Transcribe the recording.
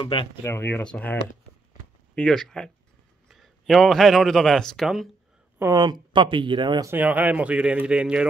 Bättre att göra så här. Vi gör så här. Ja, här har du då väskan. Och papiret. Och jag här måste ju rengöra.